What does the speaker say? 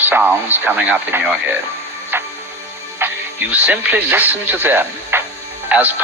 Sounds coming up in your head. You simply listen to them as